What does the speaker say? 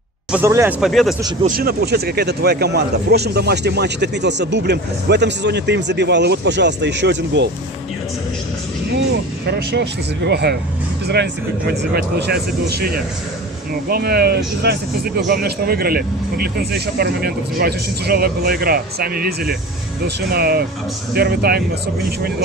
Поздравляем с победой. Слушай, Белшина, получается, какая-то твоя команда. В прошлом домашнем матче ты отметился дублем, в этом сезоне ты им забивал. И вот, пожалуйста, еще один гол. Ну, хорошо, что забиваю. Без разницы, как команде забивать, получается Белшине. Но главное, без разницы, кто забил, главное, что выиграли. Могли в конце еще пару моментов забивать. Очень тяжелая была игра, сами видели. Белшина первый тайм особо ничего не дала.